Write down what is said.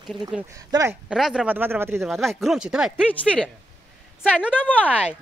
Давай, раз, дрова, два дрова, три дрова. Давай, громче, давай, три, четыре. Сань, ну давай.